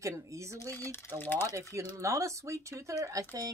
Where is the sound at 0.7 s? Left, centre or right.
Left.